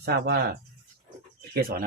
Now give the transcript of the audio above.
ทราบว่า เกสร